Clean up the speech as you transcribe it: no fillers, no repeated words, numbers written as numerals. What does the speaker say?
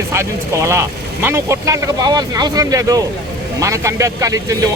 సాధించుకోవాలా? మనం కొట్లాటకు పోవాల్సిన అవసరం లేదు. మనకు అంబేద్కర్ ఇచ్చింది.